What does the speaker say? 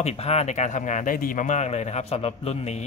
ผิดพลาดในการทำงานได้ดีมากๆเลยนะครับสำหรับรุ่นนี้